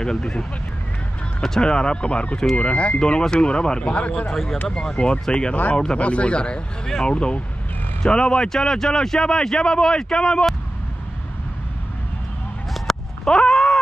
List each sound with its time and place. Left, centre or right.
0.0 s speech: centre
4.3 s speech: centre
12.8 s a sound: centre